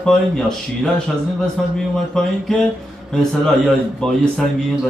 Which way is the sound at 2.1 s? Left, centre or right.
Centre.